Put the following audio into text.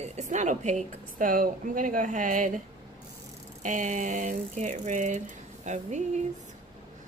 It's not opaque, so I'm gonna go ahead and get rid of these.